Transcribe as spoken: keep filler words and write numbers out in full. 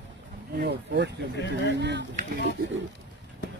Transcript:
I don't know if Forrest will get the ring in to see.